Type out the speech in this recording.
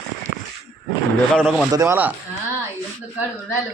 Video काढू नको म्हणतो ते मला. हा, इथलं काढून राहिलं.